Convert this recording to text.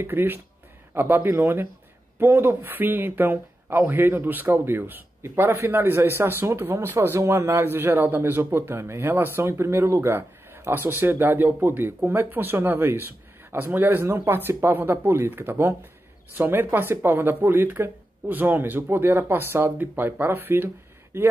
Cristo, a Babilônia, pondo fim então ao reino dos caldeus. E para finalizar esse assunto, vamos fazer uma análise geral da Mesopotâmia, em relação, em primeiro lugar, à sociedade e ao poder. Como é que funcionava isso? As mulheres não participavam da política, tá bom? Somente participavam da política os homens. O poder era passado de pai para filho e